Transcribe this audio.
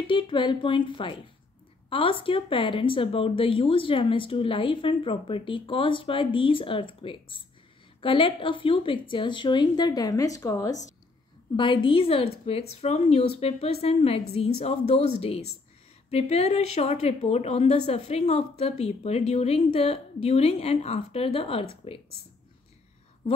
12.5. Ask your parents about the huge damage to life and property caused by these earthquakes. Collect a few pictures showing the damage caused by these earthquakes from newspapers and magazines of those days. Prepare a short report on the suffering of the people during and after the earthquakes.